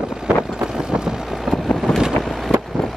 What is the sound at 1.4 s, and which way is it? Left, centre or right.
Boat, centre.